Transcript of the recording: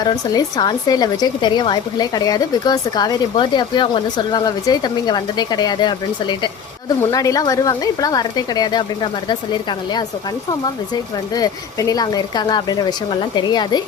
சொல்லி சான்ஸே இல்லை. விஜய்க்கு தெரிய வாய்ப்புகளே கிடையாது. Because Kaveri birthday அப்பயும் அவங்க வந்து சொல்லுவாங்க, விஜய் தம்பி இங்கே வந்ததே கிடையாது அப்படின்னு சொல்லிட்டு. அதாவது முன்னாடிலாம் வருவாங்க, இப்போலாம் வரதே கிடையாது அப்படின்ற மாதிரி தான் சொல்லியிருக்காங்க இல்லையா? ஸோ கன்ஃபார்மாக விஜய்க்கு வந்து வெண்ணிலா அங்கே இருக்காங்க அப்படின்ற விஷயங்கள்லாம் தெரியாது.